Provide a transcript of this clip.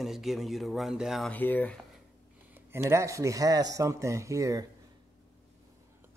And it's giving you the rundown here. And it actually has something here.